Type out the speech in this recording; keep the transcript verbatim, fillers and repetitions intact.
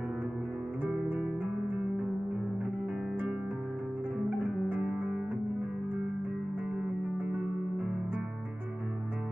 (no speech)